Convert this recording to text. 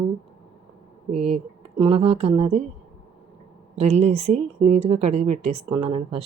ఈ మునగాకు అన్నది రెల్లేసి నీట్గా కడిగి పెట్టేసుకున్నానండి ఫస్ట్.